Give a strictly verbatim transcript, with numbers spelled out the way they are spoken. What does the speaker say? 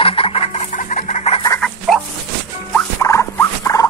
(no speech)